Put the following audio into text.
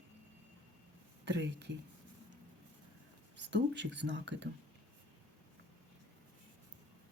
Третій стовпчик з накидом.